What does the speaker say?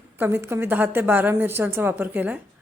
कमीत कमी 10 ते 12 मिरच्यांचा वापर केला आहे.